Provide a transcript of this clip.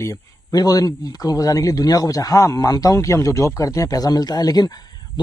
लिए, पेड़ पौधे को बचाने के लिए दुनिया को बचाना। हाँ, मानता हूँ कि हम जो जॉब करते हैं पैसा मिलता है, लेकिन।